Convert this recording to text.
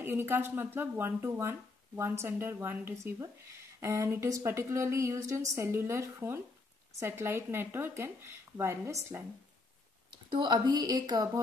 Unicast मतलब 1 to 1, one sender one receiver, and it is particularly used in cellular phone, satellite network and wireless LAN. तो अभी एक बहुत